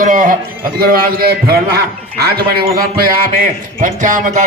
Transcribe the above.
సద్గురువాదుకేభ్యో నమః. ఆచమనీయం సమర్పయామి. పంచామృత.